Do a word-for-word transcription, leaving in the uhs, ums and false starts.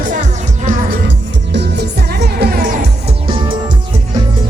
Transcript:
ค่ะ สารแหน่